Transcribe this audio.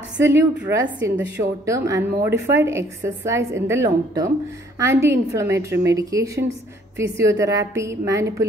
Absolute rest in the short term and modified exercise in the long term, anti-inflammatory medications, physiotherapy, manipulation.